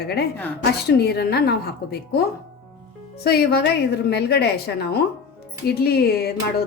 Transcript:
ಅಷ್ಟು ನೀರನ್ನು ನಾವು ಹಾಕೋಬೇಕು. ಸೊ ಇವಾಗ ಇದ್ರ ಮೇಲ್ಗಡೆ ಆಶಾ ನಾವು ಇಡ್ಲಿ ಮಾಡೋದು.